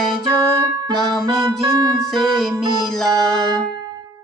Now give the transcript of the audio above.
जो नाम जिनसे मिला।